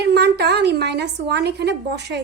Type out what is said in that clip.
এর মানটা আমি -1 এখানে বসাই।